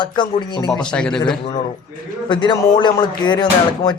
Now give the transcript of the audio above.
ഇളക്കം കുടുങ്ങിയിട്ടുണ്ടെങ്കിൽ वापस आएगा देखो। വീണോളൂ. അപ്പൊ ഇതിന്റെ മുകളിൽ നമ്മൾ കയറി വന്ന് ഇളക്കുമ്പോൾ.